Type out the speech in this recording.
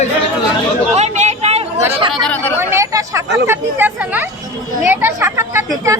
ওই মেয়েটা সাক্ষাৎকার দিতেছে না, মেয়েটা সাক্ষাৎকার দিতেছে।